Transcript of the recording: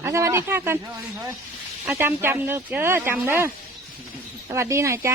เอาสวัสดีค่ะก่อน เอาจำจำเด้อเด้อจำเด้อ สวัสดีหน่อยจ้า